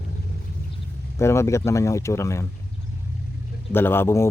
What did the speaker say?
Pero mabigat naman yung itsura na yun. Dalawa.